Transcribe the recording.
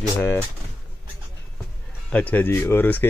जो है। अच्छा जी, और उसके।